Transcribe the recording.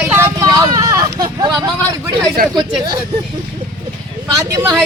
హైదరాబాద్కి రావు. ఓ అమ్మవారి గుడి హైదరాబాద్కి వచ్చేస్తుంది. ఫాతిమా.